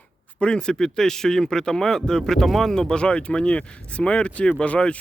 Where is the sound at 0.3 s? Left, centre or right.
Left; by 2.5 s centre.